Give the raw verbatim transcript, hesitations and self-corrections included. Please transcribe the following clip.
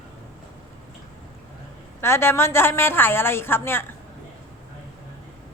แล้วไดมอนด์จะให้แม่ถ่ายอะไรอีกครับเนี่ย